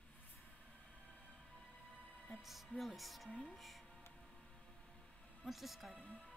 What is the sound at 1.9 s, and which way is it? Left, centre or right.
Music, right.